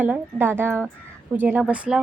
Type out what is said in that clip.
दादा पूजेला बसला.